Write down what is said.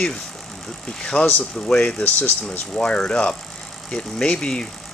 Because of the way this system is wired up, it may be